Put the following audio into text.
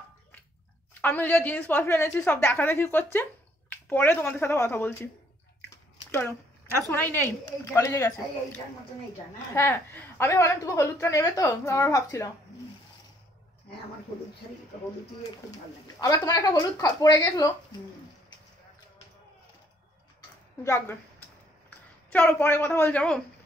আমি যে জিনিসপত্র এনেছি সব দেখাদেখি করছে, পরে তোমাদের সাথে কথা বলছি। চলো, আর শোনাই নেই, কলেজে গেছে। হ্যাঁ, আমি ভাবলাম তুমি হলুদটা নেবে তো, আবার ভাবছিলাম। হ্যাঁ, আমার হলুদ শাড়ি, হলুদ দিয়ে খুব ভালো লাগে। আবার তোমার একটা হলুদ পড়ে গেছিলো। যাক, চলো পরে কথা বলছি। যাবো।